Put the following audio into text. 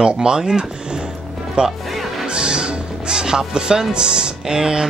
Don't mind. But let's hop the fence and